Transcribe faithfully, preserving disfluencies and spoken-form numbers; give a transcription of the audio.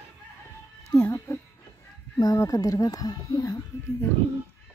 यहाँ पर बाबा का दरगाह था, यहाँ पर इधर।